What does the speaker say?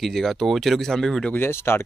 कीजिएगा। तो चलो किसान भाई वीडियो को जो है स्टार्ट।